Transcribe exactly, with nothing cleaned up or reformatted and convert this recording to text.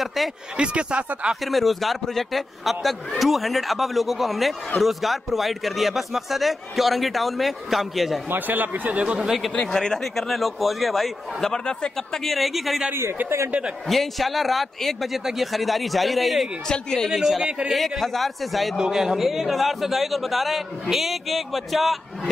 करते हैं। इसके साथ साथ आखिर में रोजगार प्रोजेक्ट है। अब तक दो सौ अबव लोगों को हमने रोजगार प्रोवाइड कर दिया है। बस मकसद है कि ओरंगी टाउन में काम किया जाए। माशाल्लाह, पीछे देखो तो सही कितनी खरीदारी करने लोग पहुंच गए भाई, जबरदस्त है। कब तक ये रहेगी खरीदारी है, कितने घंटे तक? ये इंशाल्लाह रात एक बजे तक ये खरीदारी जारी रहेगी, चलती रहेगी। एक हजार से जायद लोग हैं, एक हजार से जायद। और बता रहे हैं एक एक बच्चा।